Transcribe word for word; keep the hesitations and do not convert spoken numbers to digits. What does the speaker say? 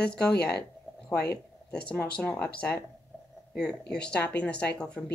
This go yet, quite, this emotional upset. You're, you're stopping the cycle from